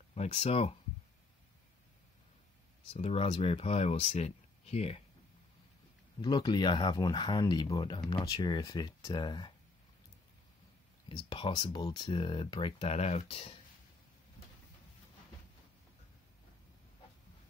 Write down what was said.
Like so. So the Raspberry Pi will sit here. And luckily I have one handy, but I'm not sure if it is possible to break that out.